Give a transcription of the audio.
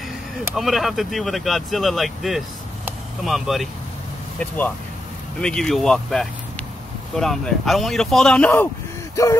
I'm gonna have to deal with a Godzilla like this. Come on, buddy. Let's walk. Let me give you a walk back. Go down there. I don't want you to fall down. No! Turtle!